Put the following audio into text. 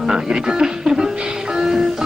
ഇരിക്കും.